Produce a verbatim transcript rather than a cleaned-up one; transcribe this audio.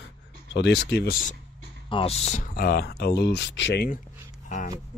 So this gives us uh, a loose chain, and.